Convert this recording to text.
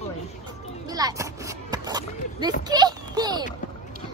Be like, this kid.